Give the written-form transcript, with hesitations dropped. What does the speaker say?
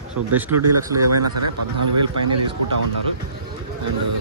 So బెస్ట్లు డీలక్స్లు ఏవైనా సరే 14,000 పైన తీసుకుంటా ఉన్నారు. అండ్.